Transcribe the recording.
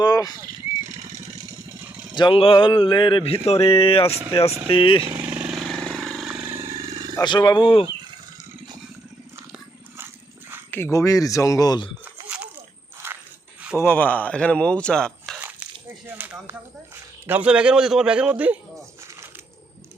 জঙ্গলের ভিতরে আস্তে আস্তে আসো বাবু। কি গভীর জঙ্গল। ও বাবা, এখানে মৌচাক। গামছা ব্যাগের মধ্যে, তোমার ব্যাগের মধ্যে।